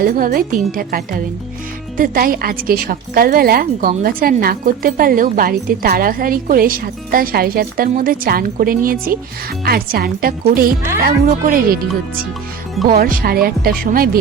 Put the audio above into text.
ভালোভাবে দিনটা কাটাবেন। তো তাই আজকে সকালবেলা গঙ্গা চান না করতে পারলেও বাড়িতে তাড়াতাড়ি করে 7টা 7:30টার মধ্যে চান করে নিয়েছি। আর চানটা করেই তাড়াহুড়ো করে রেডি হচ্ছি। বর 8:30টার সময়।